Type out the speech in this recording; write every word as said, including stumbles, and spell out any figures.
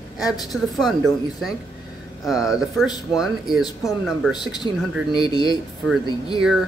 Adds to the fun, don't you think? Uh, the first one is poem number sixteen hundred eighty-eight for the year.